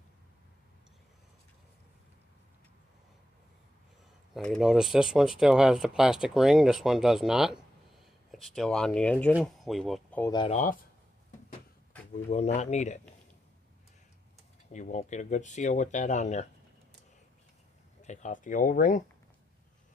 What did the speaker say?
Now you notice this one still has the plastic ring, this one does not. It's still on the engine. We will pull that off. We will not need it. You won't get a good seal with that on there. Take off the O-ring.